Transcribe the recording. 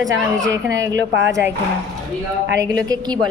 জানাবে যে এখানে এগুলো পাওয়া যায় কিনা আর এগুলোকে কি বলে।